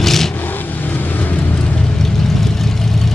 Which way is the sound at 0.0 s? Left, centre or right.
Centre.